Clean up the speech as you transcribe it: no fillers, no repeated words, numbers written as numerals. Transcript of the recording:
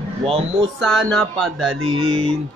Huwag mo sana padalin.